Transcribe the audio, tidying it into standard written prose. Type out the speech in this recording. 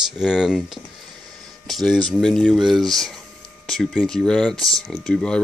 And today's menu is 2 pinky rats, a Dubai.